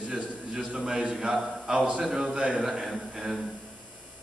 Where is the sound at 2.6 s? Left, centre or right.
Centre.